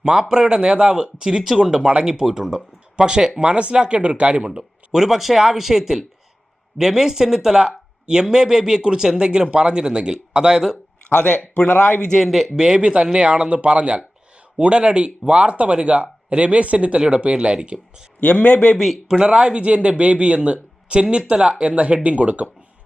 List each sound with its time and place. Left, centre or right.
0.0 s speech: centre
4.9 s speech: centre
11.1 s speech: left
11.3 s speech: left
12.2 s speech: centre
12.5 s speech: centre
12.8 s speech: right
18.2 s speech: left
19.0 s speech: centre; by 22.4 s right